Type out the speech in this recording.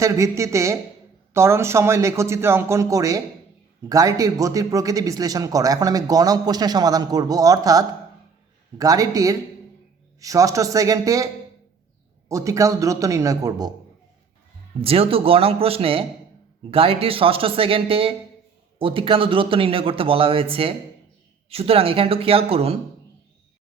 ভিত্তিতে ত্বরণ সময় লেখচিত্র অঙ্কন করে গাড়িটির গতির প্রকৃতি বিশ্লেষণ করো। এখন আমি গ নং প্রশ্নের সমাধান করব, অর্থাৎ গাড়িটির ষষ্ঠ সেকেন্ডে অতিক্রান্ত দূরত্ব নির্ণয় করব। যেহেতু গ নং প্রশ্নে গাড়িটির ষষ্ঠ সেকেন্ডে অতিক্রান্ত দূরত্ব নির্ণয় করতে বলা হয়েছে, সুতরাং এখানে একটু খেয়াল করুন।